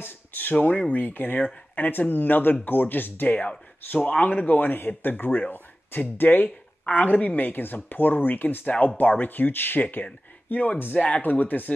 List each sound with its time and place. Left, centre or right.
0.0 s speech: left
11.0 s speech: left
11.2 s speech: left